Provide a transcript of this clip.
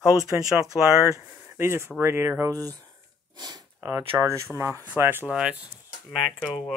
Hose pinch off pliers. These are for radiator hoses. Chargers for my flashlights. Matco